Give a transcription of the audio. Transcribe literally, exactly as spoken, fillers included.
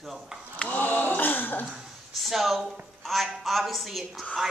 Going. So I, obviously, it, I.